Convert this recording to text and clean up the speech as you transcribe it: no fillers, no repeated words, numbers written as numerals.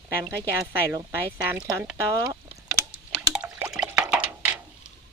แปมก็จะเอาใส่ลงไป 3 ช้อนโต๊ะ